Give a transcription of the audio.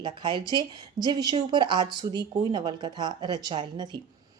લખાયેલ છે, જે વિષય ઉપર આજ સુધી કોઈ નવલકથા રચાયેલ નથી.